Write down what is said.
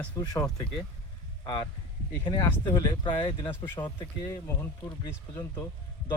দিনাজপুর শহর থেকে। আর এখানে আসতে হলে প্রায় দিনাজপুর শহর থেকে মোহনপুর ব্রিজ পর্যন্ত 10